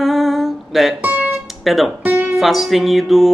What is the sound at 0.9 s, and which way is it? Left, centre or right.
Music, right.